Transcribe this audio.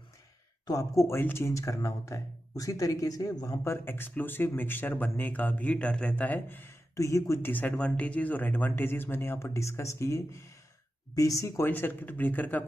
तो आपको oil change करना होता है। उसी तरीके से वहाँ पर एक्सप्लोसिव मिक्सचर बनने का भी डर रहता है। तो ये कुछ डिसएडवांटेजेस और एडवांटेजेस मैंने यहाँ पर डिस्कस किए। Basic oil circuit breaker का।